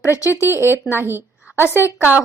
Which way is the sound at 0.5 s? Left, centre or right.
Right.